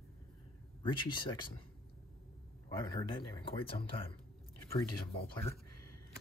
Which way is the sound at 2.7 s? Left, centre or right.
Centre.